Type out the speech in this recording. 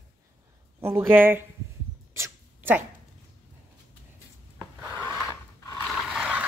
Um lugar... Sai.